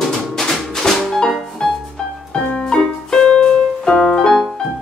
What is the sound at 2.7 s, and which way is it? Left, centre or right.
Music, centre.